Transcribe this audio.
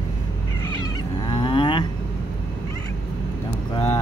Nah. Dong ka.